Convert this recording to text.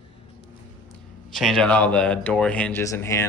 Change out all the door hinges and handles.